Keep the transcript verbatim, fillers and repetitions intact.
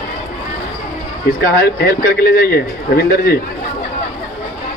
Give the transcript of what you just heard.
इसका help help करके ले जाइए रविंदर जी।